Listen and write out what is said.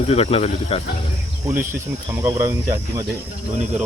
घटना झाली होती, काय सांगाल? Police station Khamgaon ग्रामीणच्या हद्दीमध्ये Lonikar.